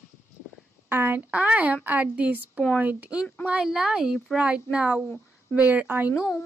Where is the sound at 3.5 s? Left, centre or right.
Centre; by 6.1 s right.